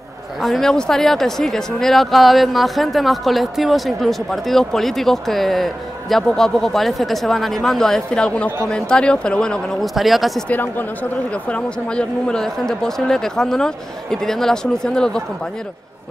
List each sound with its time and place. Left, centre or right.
0.4 s speech: centre
9.9 s speech: centre
10.5 s speech: left
11.4 s speech: centre